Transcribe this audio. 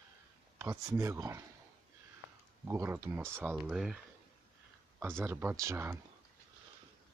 Под снегом. Город Масаллы, Азербайджан.